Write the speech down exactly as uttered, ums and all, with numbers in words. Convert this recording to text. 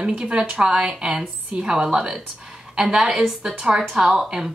Let me give it a try and see how I love it. And that is the Tartel in